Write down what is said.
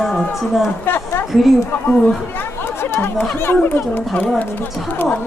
어찌나 그리웁고 정말 한 걸음만 정말 달려왔는데 차가.